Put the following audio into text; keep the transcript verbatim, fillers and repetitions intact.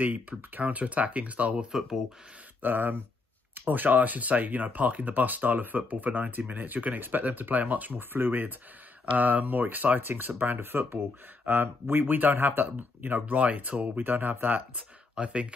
Deep counter-attacking style of football. Um, or I should say, you know, parking the bus style of football for ninety minutes. You're gonna expect them to play a much more fluid, uh, more exciting brand of football. Um, we, we don't have that, you know, right, or we don't have that, I think,